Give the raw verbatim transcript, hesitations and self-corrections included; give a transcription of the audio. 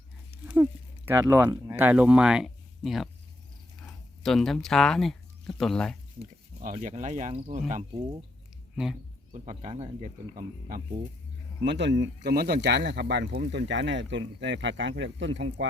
อากาศร้อนใต้ลมไม้นี่ครับต้นช้ำช้าเนี่ยก็ต้นอะไร เอาเรียกกันหลายอย่างพวกกามปู เนี่ย คนภาคกลางก็เรียกต้นกามกามปูเหมือนต้นก็เหมือนต้นจานแหละครับบ้านผมต้นจานเนี่ยต้นแต่ภาคกลางเขาเรียกต้นทองกวา